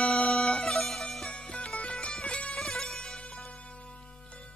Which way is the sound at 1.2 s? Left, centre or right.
Left.